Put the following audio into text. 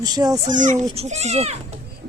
Bir şey alsam iyi olur. Çok sıcak.